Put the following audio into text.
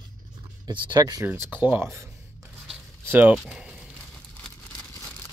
It's textured, it's cloth. So.